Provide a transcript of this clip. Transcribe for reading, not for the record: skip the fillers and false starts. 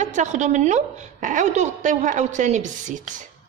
تاخذوا منه عاودوا غطيوها عاوتاني بالزيت.